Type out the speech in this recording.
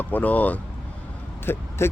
갖고는.